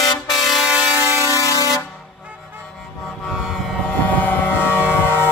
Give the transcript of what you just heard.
(no speech)